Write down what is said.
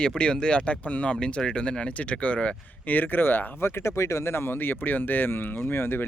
எப்படி வந்து அட்டாக் பண்ணணும் அப்படின்னு சொல்லிட்டு வந்து நினச்சிட்டு இருக்கிற அவகிட்ட போயிட்டு வந்து நம்ம வந்து எப்படி வந்து உண்மையை வந்து.